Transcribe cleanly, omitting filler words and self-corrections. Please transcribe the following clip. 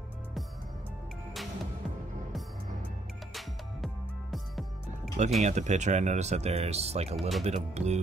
Looking at the picture, I noticed that there's like a little bit of blue